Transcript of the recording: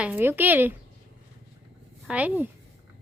มิวกี้นี่ ไผนี่